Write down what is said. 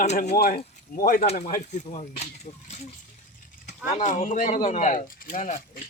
ময়দানে মারছি তোমার। না না, ওসব করা যাবে না ভাই। না না।